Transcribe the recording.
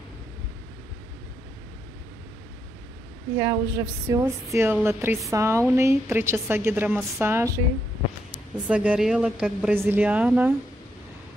Я уже все сделала, 3 сауны, 3 часа гидромассажей. Загорела, как бразильяна.